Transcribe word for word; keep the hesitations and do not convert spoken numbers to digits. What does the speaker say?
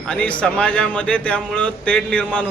आणि समाजामध्ये त्यामुळं तेढ निर्माण.